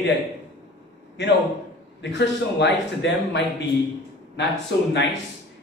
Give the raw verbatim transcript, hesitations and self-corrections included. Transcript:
That, you know, the Christian life to them might be not so nice.